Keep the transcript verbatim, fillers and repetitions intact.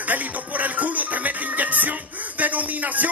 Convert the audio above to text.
El hito por el culo te mete inyección. Denominación.